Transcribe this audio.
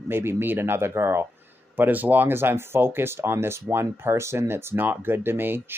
Maybe meet another girl. But as long as I'm focused on this one person that's not good to me,